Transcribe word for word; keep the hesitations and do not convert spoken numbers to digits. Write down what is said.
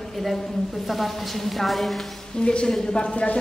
Ed è in questa parte centrale, invece le due parti laterali.